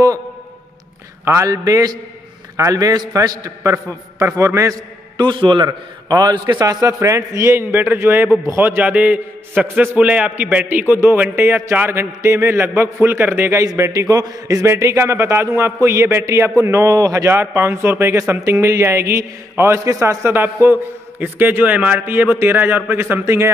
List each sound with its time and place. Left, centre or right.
1.2 s a man's voice: right
1.5 s a man's voice: right
5.1 s a man's voice: right
6.6 s a man's voice: right
7.7 s a man's voice: right
8.8 s a man's voice: right
13.9 s a man's voice: right
14.6 s speech: right
17.3 s speech: right
19.8 s a man's voice: right
20.2 s a man's voice: right